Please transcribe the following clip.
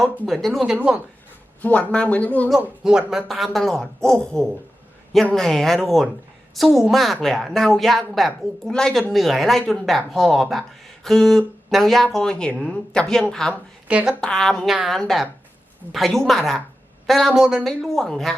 เหมือนจะล่วงจะล่วง หวดมาเหมือนจะล่วงล่วงหวดมาตามตลอด โอ้โห ยังไงฮะทุกคน สู้มากเลยอะนาโอยะแบบกูไล่จนเหนื่อยไล่จนแบบหอบอะคือนาโอยะพอเห็นจะเพลี่ยงพล้ำแกก็ตามงานแบบ พายุหมัดอะแต่รามอนมันไม่ล่วงฮะ